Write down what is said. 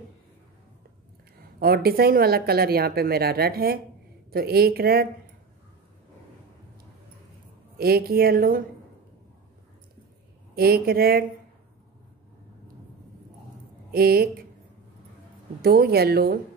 और डिज़ाइन वाला कलर यहाँ पे मेरा रेड है, तो एक रेड, एक येलो, एक रेड, एक, दो येलो।